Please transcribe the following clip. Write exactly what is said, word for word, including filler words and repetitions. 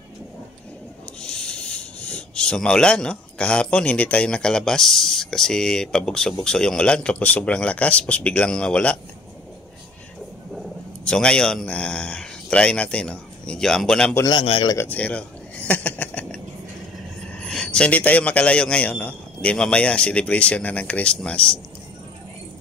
So maulan, no? Kahapon hindi tayo nakalabas kasi pabugso-bugso yung ulan, tapos sobrang lakas, tapos biglang mawala. So ngayon, uh, try natin, no? Medyo ambon-ambon lang mga kalakwatsero. So hindi tayo makalayo ngayon, no? Din mamaya celebration na ng Christmas.